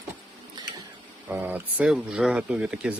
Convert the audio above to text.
Це вже готові такі.